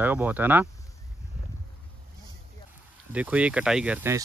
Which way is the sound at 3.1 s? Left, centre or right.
Centre.